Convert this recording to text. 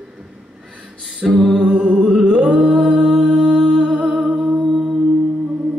So low.